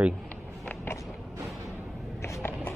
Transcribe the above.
Three.